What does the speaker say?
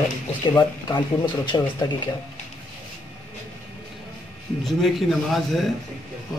उसके बाद कानपुर में सुरक्षा व्यवस्था की क्या? जुमे की नमाज है।